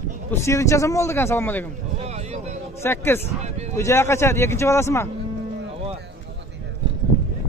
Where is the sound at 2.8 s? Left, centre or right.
Centre.